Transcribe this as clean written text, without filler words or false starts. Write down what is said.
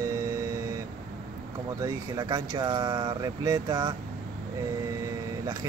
Como te dije, la cancha repleta, la gente.